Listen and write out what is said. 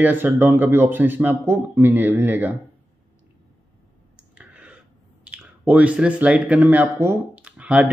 Shutdown का भी option इसमें आपको मिलेगा। और इस तरह स्लाइड करने में आपको हार्ट।